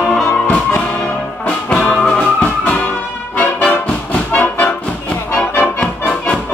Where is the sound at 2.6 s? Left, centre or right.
Left.